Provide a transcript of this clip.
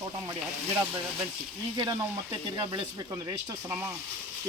ತೋಟ ಮಾಡಿ ಗಿಡ ಬೆಳೆಸಿ ಈ ಗಿಡ ನಾವು ಮತ್ತೆ ತಿರ್ಗಾ ಬೆಳೆಸಬೇಕು ಅಂದರೆ ಎಷ್ಟು ಶ್ರಮ.